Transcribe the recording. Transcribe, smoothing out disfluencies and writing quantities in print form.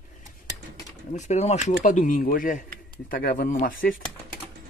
Estamos esperando uma chuva para domingo. Hoje a gente tá gravando numa sexta.